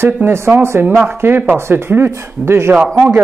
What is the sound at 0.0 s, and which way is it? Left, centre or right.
Speech, right.